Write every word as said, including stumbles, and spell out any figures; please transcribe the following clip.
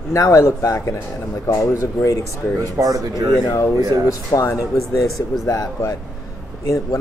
Now I look back and, and I'm like, oh, it was a great experience. It was part of the journey. You know, it was, yeah. it was fun. It was this, it was that. But in, when